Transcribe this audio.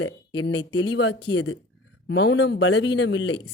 என்னை தெளிவாக்கியது. மௌனம் பலவீனமில்லை.